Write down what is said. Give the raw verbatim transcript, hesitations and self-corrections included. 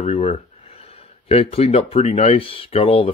Everywhere. Okay, cleaned up pretty nice. Got all the